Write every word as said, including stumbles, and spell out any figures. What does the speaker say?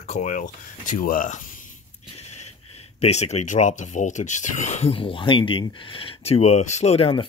Coil to uh, basically drop the voltage through winding to uh, slow down the